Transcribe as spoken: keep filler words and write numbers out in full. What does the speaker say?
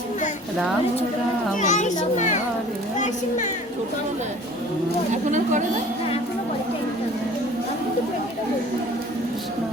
Ram Ram Hare Hare. এখন আর করে না। Krishna.